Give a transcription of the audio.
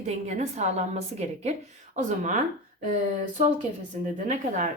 Dengenin sağlanması gerekir. O zaman sol kefesinde de ne kadar